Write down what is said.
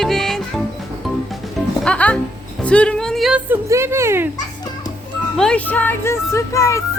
Derin. Aa, tırmanıyorsun Derin. Başardın, süpersin.